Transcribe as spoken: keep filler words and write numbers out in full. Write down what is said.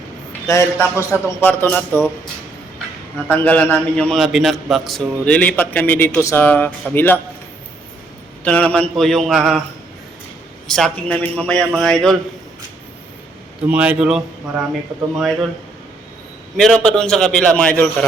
Dahil tapos na tong kwarto na to, natanggalan namin yung mga binakbak. So lilipat kami dito sa kabila. Ito na naman po yung uh, isaking namin mamaya mga idol. Ito mga idol, oh, marami pa to mga idol. Meron pa doon sa kabila mga idol. Tara.